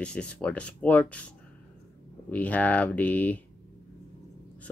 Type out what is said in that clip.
This is for the sports. We have the